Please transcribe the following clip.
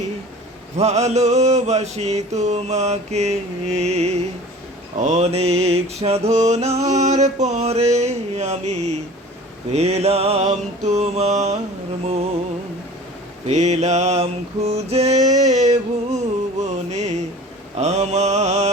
ভালোবাসি তোমাকে। অনেক সাধনার পরে আমি পেলাম তোমার মন, পেলাম খুঁজে ভুবনে আমার।